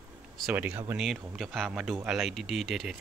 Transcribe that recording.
สวัสดีครับวันนี้ผมจะพามาดูอะไรดีๆเด็ด